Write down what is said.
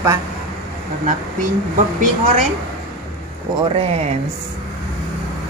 Apa? Warna pink, pink, orange. Oh, orange.